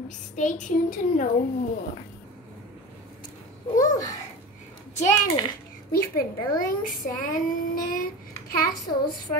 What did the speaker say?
Stay tuned to know more. Ooh, Jenny, we've been building sand castles for